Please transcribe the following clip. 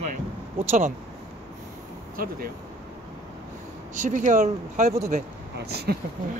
얼마요? 5,000원. 카드 돼요? 12개월 할부도 돼. 아, 진짜.